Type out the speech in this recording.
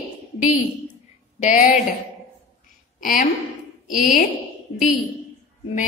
D, dad. M A D.